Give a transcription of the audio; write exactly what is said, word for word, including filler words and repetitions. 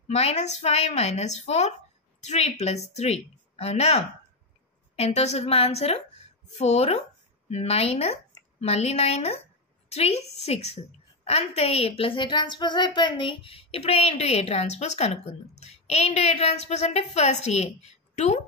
Minus five minus four three plus three అవునా? ఎంత వస్తుంది మా answer? Four nine మళ్ళీ nine three six అంతే. ఏ ప్లస్ ఏ ట్రాన్స్పోజ్ అయిపోయింది. ఇప్పుడు ఏ ఇంటూ ఏ ట్రాన్స్పోజ్ కనుక్కుందాం. ఏ ఇంటూ ఏ ట్రాన్స్పోజ్ అంటే ఫస్ట్ ఏ టూ.